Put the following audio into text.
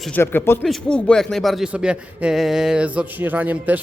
Przyczepkę podpiąć pług, bo jak najbardziej sobie z odśnieżaniem też.